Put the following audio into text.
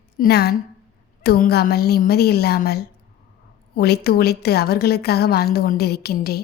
நான் தூங்காமல் நிம்மதி இல்லாமல் உழைத்து உழைத்து அவர்களுக்காக வாழ்ந்து கொண்டிருக்கின்றேன்.